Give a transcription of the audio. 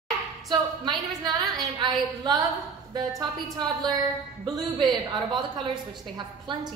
So my name is Nana, and I love the Toppy Toddler blue bib out of all the colors, which they have plenty.